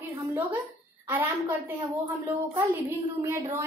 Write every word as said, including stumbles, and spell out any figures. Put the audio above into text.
फिर हम लोग आराम करते हैं, वो हम लोगों का लिविंग रूम या ड्राइंग।